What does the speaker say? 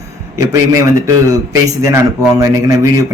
எப்பயுமே வந்துட்டு பேசி தானே அனுப்புவாங்க. இன்றைக்கி நான் வீடியோ.